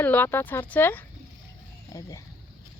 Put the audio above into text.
লতা ছাড়ছে, এই যে।